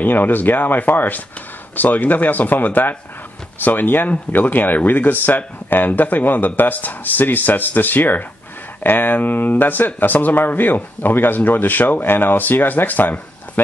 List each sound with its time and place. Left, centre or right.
0.0 s speech: left